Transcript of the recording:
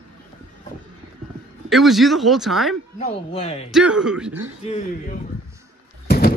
It was you the whole time? No way. Dude! Dude.